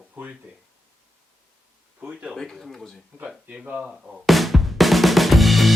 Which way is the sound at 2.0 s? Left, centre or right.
Right.